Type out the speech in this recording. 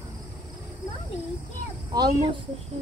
Mommy, Almost.